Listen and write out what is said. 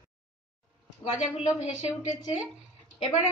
গজাগুলো ভেসে উঠেছে। এবার।